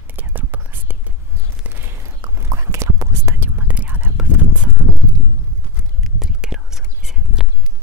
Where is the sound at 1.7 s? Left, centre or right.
Right.